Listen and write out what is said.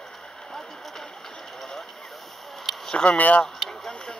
C'est combien?